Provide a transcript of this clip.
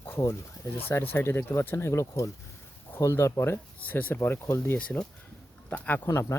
খোল, এই যে চারি সাইডে দেখতে পাচ্ছেন এগুলো খোল। খোল দেওয়ার পরে সেচের পরে খোল দিয়েছিল। তা এখন আপনার।